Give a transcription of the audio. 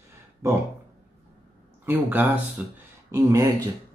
Bom, eu gasto em média